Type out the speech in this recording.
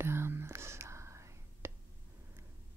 Down the side.